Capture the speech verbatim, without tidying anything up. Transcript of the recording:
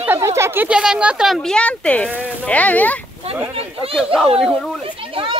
Estos bichos aquí tienen otro ambiente. ¿Eh, mira? Está quebrado, hijo Lule.